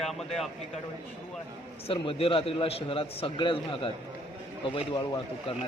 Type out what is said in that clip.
त्यामध्ये आपली कारवाई सुरू आहे. सर, मध्यरात्रीला शहरात सगळ्याच भागात अवैध वाळू वाहतूक करणारे.